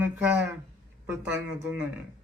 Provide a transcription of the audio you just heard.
Виникає питання до неї.